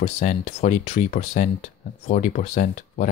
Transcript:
43%, 40%,